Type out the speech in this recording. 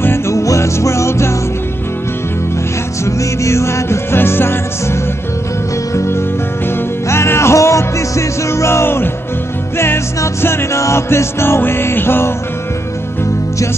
When the words were all done, I had to leave you at the first sign of sun. And I hope this is a road, there's no turning off, there's no way home. Just